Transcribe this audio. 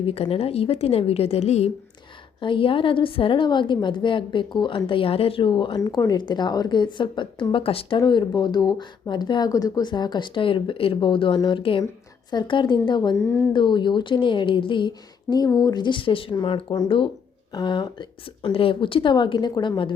ಕನ್ನಡ. ಇವತ್ತಿನ ವಿಡಿಯೋದಲ್ಲಿ ಯಾರಾದರೂ ಸರಳವಾಗಿ ಮದುವೆ ಆಗಬೇಕು ಅಂತ ಯಾರ್ಯಾರು ಅಂದ್ಕೊಂಡಿರ್ತೀರ, ಅವ್ರಿಗೆ ಸ್ವಲ್ಪ ತುಂಬ ಕಷ್ಟವೂ ಇರ್ಬೋದು, ಮದುವೆ ಆಗೋದಕ್ಕೂ ಸಹ ಕಷ್ಟ ಇರ್ಬೋದು ಅನ್ನೋರಿಗೆ ಸರ್ಕಾರದಿಂದ ಒಂದು ಯೋಜನೆ ಅಡಿಯಲ್ಲಿ ನೀವು ರಿಜಿಸ್ಟ್ರೇಷನ್ ಮಾಡಿಕೊಂಡು, ಅಂದರೆ ಉಚಿತವಾಗಿಯೇ ಕೂಡ ಮದುವೆ.